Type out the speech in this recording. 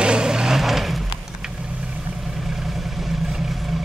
(no speech)